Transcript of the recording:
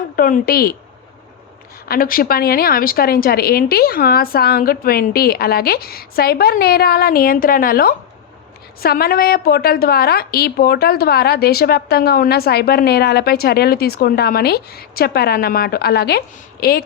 20 అణుక్షిపణి అని ఆవిష్కరించారు. ఏంటి? హాసాంగ్ 20. అలాగే సైబర్ నేరాల నియంత్రణలో సమన్వయ పోర్టల్ ద్వారా, ఈ పోర్టల్ ద్వారా దేశవ్యాప్తంగా ఉన్న సైబర్ నేరాలపై చర్యలు తీసుకుంటామని చెప్పారన్నమాట. అలాగే ఏ